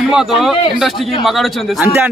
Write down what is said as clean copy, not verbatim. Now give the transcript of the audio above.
సినిమాతో ఇండస్ట్రీకి మగాడు వచ్చింది. అంతే.